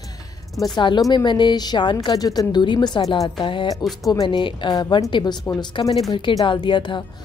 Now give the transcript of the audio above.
मसालों में मैंने शान का जो तंदूरी मसाला आता है उसको मैंने 1 टेबलस्पून उसका मैंने भर के डाल दिया था।